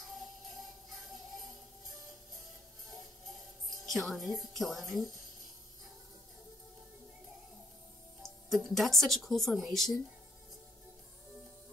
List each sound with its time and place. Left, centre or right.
0.1 s music: centre
3.8 s speech: centre
8.2 s speech: centre